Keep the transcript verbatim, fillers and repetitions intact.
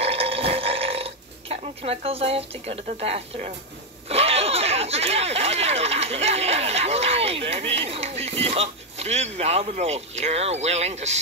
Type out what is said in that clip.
Captain Knuckles, I have to go to the bathroom. Fantastic. I didn't know you were gonna do that. Danny, phenomenal. You're willing to